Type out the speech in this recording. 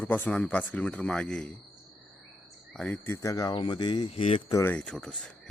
पासून आम्ही 5 किलोमीटर मागे आहे आणि त्या गावामध्ये हे एक तळ आहे छोटंसं.